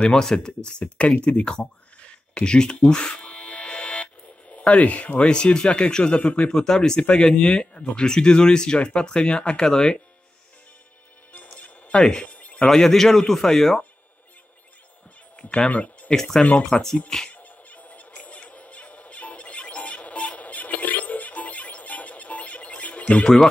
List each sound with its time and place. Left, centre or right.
0.0 s a man's voice: centre
0.7 s speech: left
1.2 s a sound: left
5.2 s speech: left
6.5 s speech: centre
12.0 s speech: left
12.3 s a sound: left
12.6 s a man's voice: centre
15.7 s speech: left
16.1 s a man's voice: centre
17.3 s music: left